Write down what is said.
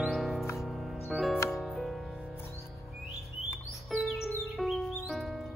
(no speech)